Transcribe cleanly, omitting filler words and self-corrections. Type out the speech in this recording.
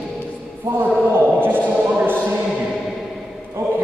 Father Paul, we just don't understand you. Okay.